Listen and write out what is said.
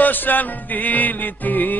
Σαν δηλητήριο.